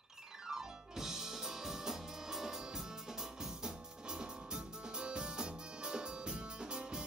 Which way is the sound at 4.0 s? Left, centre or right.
Right.